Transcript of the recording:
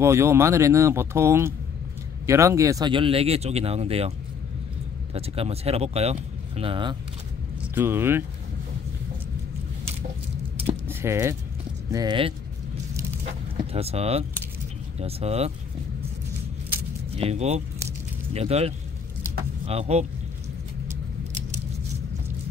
요 마늘에는 보통 11개에서 14개 쪽이 나오는데요. 자, 제가 한번 세어 볼까요? 하나, 둘, 셋, 넷, 다섯, 여섯, 일곱, 여덟, 아홉.